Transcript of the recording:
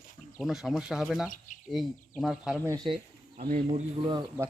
কোনো সমস্যা হবে না। এই ওনার ফার্মে এসে আমি এই মুরগিগুলো।